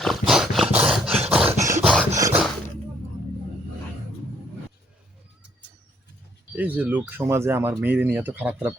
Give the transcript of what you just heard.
এই যে লোক সমাজে আমার মেয়ের নিয়ে এত খারাপ খারাপ।